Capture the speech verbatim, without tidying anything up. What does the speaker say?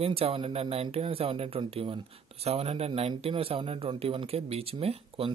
Seven hundred nineteen और seven hundred twenty one, तो seven hundred nineteen और seven hundred twenty one के बीच में कौन।